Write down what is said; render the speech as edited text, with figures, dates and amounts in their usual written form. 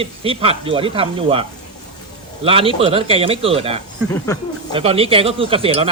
ที่ผัดอยู่อะที่ทำอยู่อะ ร้านนี้เปิดตั้งแต่แกยังไม่เกิดอะ แต่ตอนนี้แกก็คือเกษียณแล้วนะ